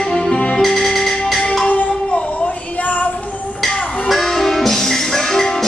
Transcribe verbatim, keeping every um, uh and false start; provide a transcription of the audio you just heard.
我有啊。